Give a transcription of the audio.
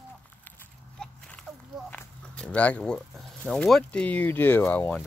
Back. Now, what do you do, I wonder?